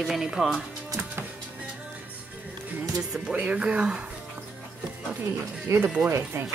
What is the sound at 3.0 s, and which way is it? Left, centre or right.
Speech, centre.